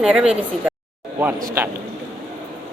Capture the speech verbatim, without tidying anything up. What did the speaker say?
ನೆರವೇರಿಸಿದರು. One start.